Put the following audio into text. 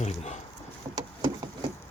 Видно.